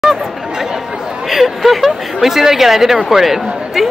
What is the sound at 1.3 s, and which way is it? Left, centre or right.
A woman's voice, centre.